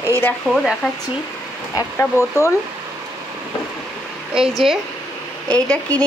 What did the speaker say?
এই দেখো দেখাচ্ছি একটা বোতল, এই যে এইটা কিনে।